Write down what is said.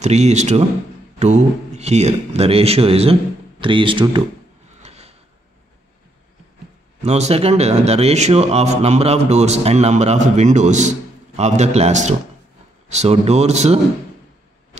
3:2 here. The ratio is 3:2. Now second, the ratio of number of doors and number of windows of the classroom. So doors